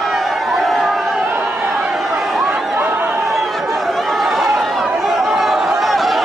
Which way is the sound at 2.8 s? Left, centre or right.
Right.